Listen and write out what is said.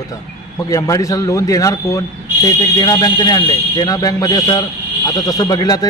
होता. मग MIDCला लोन देणार कोण? ते इथे एक देना बँक त्यांनी आणले. देना बँकमध्ये सर आता तसं बघितलं तर.